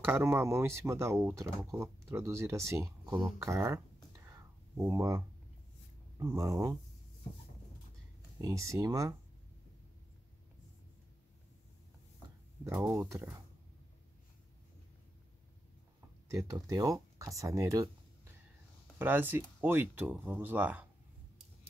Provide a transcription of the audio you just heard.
Colocar uma mão em cima da outra. Vou traduzir assim: colocar uma mão em cima da outra. Te to te o kasaneru. Frase 8, vamos lá.